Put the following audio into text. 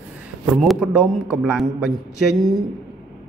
ប្រមូលផ្ដុំកម្លាំងបញ្ចេញ។